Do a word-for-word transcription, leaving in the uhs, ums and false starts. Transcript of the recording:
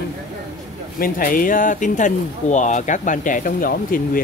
Mình thấy uh, tinh thần của các bạn trẻ trong nhóm thiện nguyện.